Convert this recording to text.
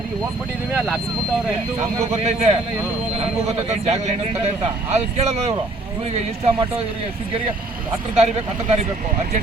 ಹೋಗ್ಬಿಟ್ಟಿದೀವಿ, ಅಲ್ಲಿ ಹಾಕ್ಸ್ಬಿಟ್ಟವ್ರೆ. ನಮಗೂ ಗೊತ್ತೈತೆ, ನಮಗೂ ಗೊತ್ತೈತೆ ಅದು ಜಾಗ ಏನಂತದೆ ಅಂತ. ಅದು ಕೇಳಲ್ಲ ಇವರು. ಇವರಿಗೆ ಇಷ್ಟ ಮಾಡೋ, ಇವರಿಗೆ ಸ್ವಿಗ್ಗಿರಿಗೆ ಹತ್ರ ದಾರಿ ಬೇಕು, ಹತ್ರ ದಾರಿ ಬೇಕು, ಅರ್ಜೆಂಟ್.